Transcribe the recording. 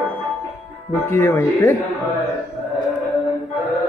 रुकिए वहीं पे।